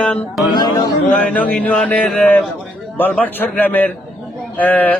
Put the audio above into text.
9 নং ইউনিয়নের বলবারছড় গ্রামের।